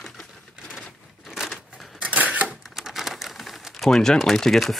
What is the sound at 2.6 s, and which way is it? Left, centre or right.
Typewriter, centre.